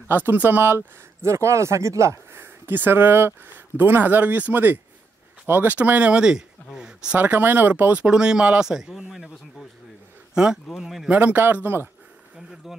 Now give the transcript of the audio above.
आज तुमचा माल जर कोणाला सांगितला की सर 2020मध्ये ऑगस्ट महिन्यामध्ये सारखा महिन्याभर पाऊस पडूनही माल असा आहे. 2 महिन्यापासून पाऊस आहे. हां? 2 महिने. मॅडम, काय वाटतं तुम्हाला? कंप्लीट 2.